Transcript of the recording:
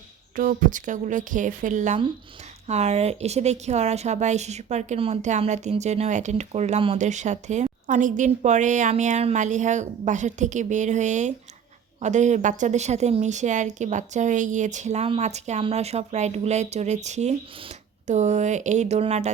তো ফুচকাগুলো খেয়ে ফেললাম। আর এসে দেখি ওরা সবাই শিশু পার্কের মধ্যে, আমরা তিনজনেও অ্যাটেন্ড করলাম ওদের সাথে। অনেক দিন পরে আমি আর মালিহা বাসার থেকে বের হয়ে ওদের বাচ্চাদের সাথে মিশে আর কি বাচ্চা হয়ে গিয়েছিলাম। আজকে আমরা সব রাইডগুলোয় চড়েছি। তো এই দোলনাটা।